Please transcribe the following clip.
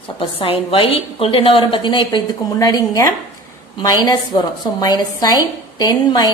அப்போ sin y equal என்ன வரும் பார்த்தீங்கன்னா, இப்போ இதுக்கு முன்னாடி இங்க மைனஸ் வரும். So minus sin 10.